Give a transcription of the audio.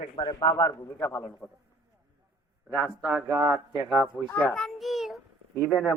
একবারে বাবার ভূমিকা পালন করে, রাস্তাঘাট, টাকা পয়সা, ইভেন।